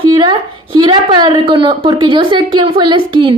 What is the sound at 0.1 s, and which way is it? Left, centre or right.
A woman's voice, centre.